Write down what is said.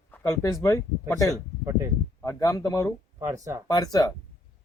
કલ્પેશભાઈ પટેલ. પટેલ. આ ગામ તમારું? પારસા. પારસા.